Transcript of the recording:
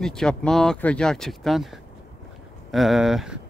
Piknik yapmak ve gerçekten.